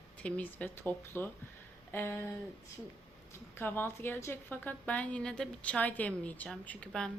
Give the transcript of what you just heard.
Temiz ve toplu. Şimdi kahvaltı gelecek fakat ben yine de bir çay demleyeceğim. Çünkü ben